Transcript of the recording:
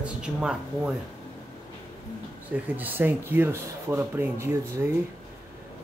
De maconha, cerca de 100 quilos foram apreendidos aí.